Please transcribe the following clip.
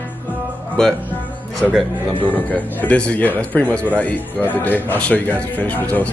But it's okay, because I'm doing okay. But this is, yeah, that's pretty much what I eat throughout the day. I'll show you guys the finished results.